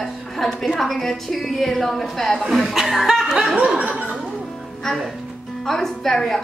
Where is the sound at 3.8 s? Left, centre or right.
Right.